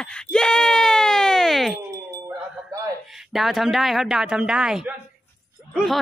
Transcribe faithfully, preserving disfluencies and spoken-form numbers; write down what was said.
เย้ ดาวทำได้ครับดาวทำได้ พ่อ